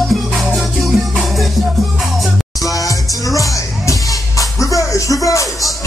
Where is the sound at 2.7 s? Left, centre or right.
Left.